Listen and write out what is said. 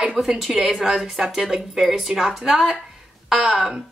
Within 2 days and I was accepted like very soon after that.